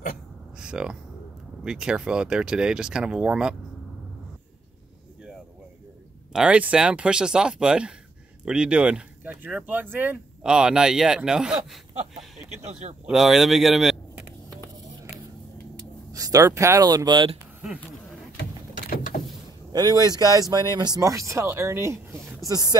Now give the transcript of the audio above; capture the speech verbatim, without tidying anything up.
So be careful out there today. Just kind of a warm up. Get out of the way here. All right, Sam, push us off, bud. What are you doing? Got your earplugs in? Oh, not yet, no. Hey, get those earplugs. All right, let me get them in. Start paddling, bud. Anyways, guys, my name is Marcel Irnie. This is Sam.